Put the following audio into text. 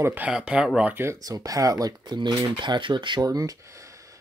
A Pat Pat rocket. So Pat, like the name Patrick shortened.